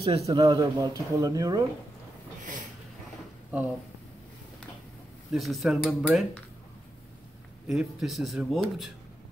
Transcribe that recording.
This is another multipolar neuron. This is cell membrane. If this is removed,